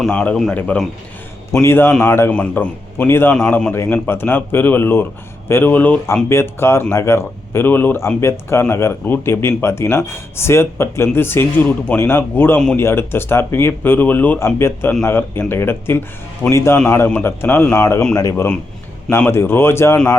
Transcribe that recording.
நாடகம் நடைபெறும். புனிதா நாடக மன்றம். புனிதா நாடக மன்றம் எங்கன்னு பார்த்தீங்கன்னா பெருவள்ளூர் அம்பேத்கர் நகர். பெருவள்ளூர் அம்பேத்கர் நகர் ரூட் எப்படின்னு பார்த்தீங்கன்னா சேத்பட்லேருந்து செஞ்சு ரூட்டு போனீங்கன்னா கூடாமூண்டி அடுத்த ஸ்டாப்பிங்கே பெருவள்ளூர் அம்பேத்கர் நகர் என்ற இடத்தில் புனிதா நாடக மன்றத்தினால் நாடகம் நடைபெறும். நமது ரோஜா.